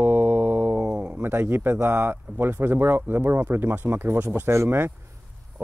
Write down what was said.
Με τα γήπεδα, πολλές φορές δεν μπορούμε να προετοιμαστούμε ακριβώς όπως θέλουμε.